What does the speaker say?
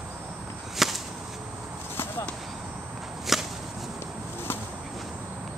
来吧。